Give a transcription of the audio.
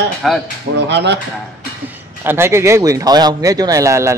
Hên. Bộ đồ hên á. Anh thấy cái ghế huyền thoại không? Ghế chỗ này là.